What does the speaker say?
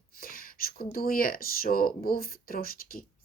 Шкодує, що був трошечки.